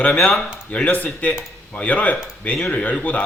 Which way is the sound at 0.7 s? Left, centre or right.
Left.